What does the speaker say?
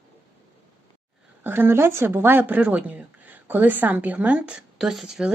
Грануляція буває природньою, коли сам пігмент досить великий.